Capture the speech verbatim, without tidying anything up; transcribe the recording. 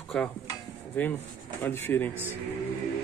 O carro, tá vendo a diferença?